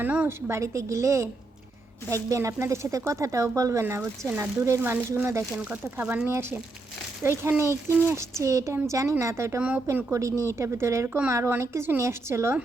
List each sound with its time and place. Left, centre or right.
0.0 s speech: right
0.3 s speech: right
0.6 s speech: right
3.8 s speech: right
4.8 s speech: right
5.7 s speech: right
7.2 s speech: right
9.6 s speech: right
9.9 s speech: right